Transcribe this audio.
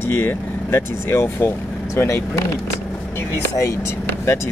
Here, that is L4. So when I bring it this side, that is